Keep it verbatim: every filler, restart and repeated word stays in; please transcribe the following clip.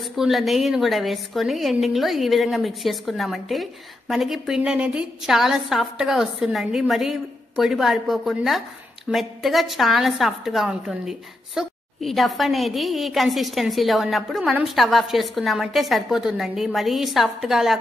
స్పూన్ల నెయ్యిని కూడా వేసుకొని ఎండింగ్లో ఈ విధంగా మిక్స్ చేసుకున్నామంటే మనకి పిండి అనేది చాలా సాఫ్ట్గా వస్తుందండి. మరీ పొడి బారిపోకుండా మెత్తగా చాలా సాఫ్ట్గా ఉంటుంది. సో ఈ డఫ్ అనేది ఈ కన్సిస్టెన్సీలో ఉన్నప్పుడు మనం స్టవ్ ఆఫ్ చేసుకున్నామంటే సరిపోతుందండి. మరీ సాఫ్ట్గా.